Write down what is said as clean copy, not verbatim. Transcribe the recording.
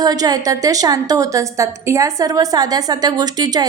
जे आहे तर ते शांत होत असतात. ह्या सर्व साध्या साध्या गोष्टी ज्या आहेत.